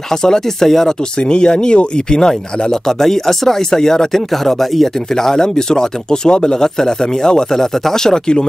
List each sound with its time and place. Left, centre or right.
0.1 s speech: centre
1.2 s speech: left
4.3 s speech: centre; by 8.5 s left